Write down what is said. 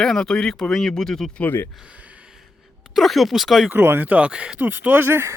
На той рік повинні бути тут плоди. Трохи опускаю крони. Так, тут теж.